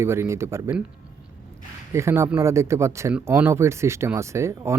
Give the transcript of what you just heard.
Delivery নিতে পারবেন। এখানে আপনারা দেখতে পাচ্ছেন অন অফের সিস্টেম আছে। অন।